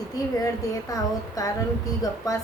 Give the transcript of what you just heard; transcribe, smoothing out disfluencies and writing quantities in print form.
किती वेळ देत आहोत, कारण की गप्पा.